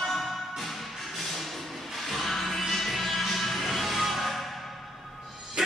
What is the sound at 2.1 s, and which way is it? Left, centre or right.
Music, centre.